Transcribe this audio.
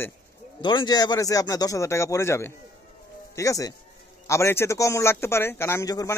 ধরুন যে এভারেজে আপনার 10,000 টাকা পড়ে যাবে, ঠিক আছে। আবার এর চেয়ে কমও লাগতে পারে, কারণ আমি যখন